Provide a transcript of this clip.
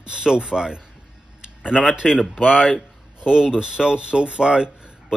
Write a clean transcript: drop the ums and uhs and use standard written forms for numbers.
SoFi. And I'm not telling you to buy, hold, or sell SoFi, but